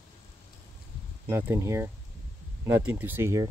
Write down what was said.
Nothing here. Nothing to see here.